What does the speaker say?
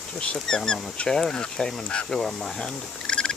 Just sat down on the chair and he came and flew on my hand.